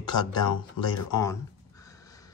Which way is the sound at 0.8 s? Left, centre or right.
Left.